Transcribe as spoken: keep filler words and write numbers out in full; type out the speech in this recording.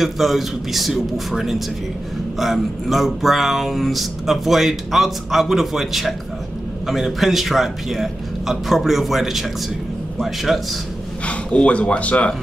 Of those would be suitable for an interview. Um, no browns. Avoid, I'd, I would avoid check though. I mean, a pinstripe, yeah. I'd probably avoid a check suit. White shirts. Always a white shirt.